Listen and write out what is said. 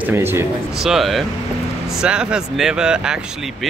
To meet you. So, Sav has never actually been.